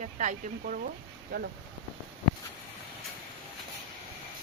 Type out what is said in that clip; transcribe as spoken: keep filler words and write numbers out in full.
একটা আইটেম করব, চলো।